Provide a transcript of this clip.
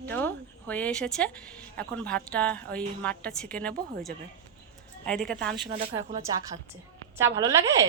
তো হয়ে এসেছে, এখন ভাতটা ওই মাঠটা ছেঁকে নেব, হয়ে যাবে। আর এদিকে তানসোনা দেখো এখনো চা খাচ্ছে। চা ভালো লাগে?